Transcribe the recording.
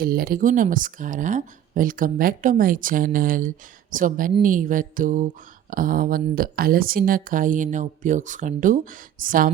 ಎಲ್ಲರಿಗೂ ನಮಸ್ಕಾರ. Welcome back to my channel. So ಬನ್ನಿ, ಇವತ್ತು ಒಂದು ಹಲಸಿನ ಕಾಯಿಯನ್ನು ಉಪಯೋಗಿಸ್ಕೊಂಡು.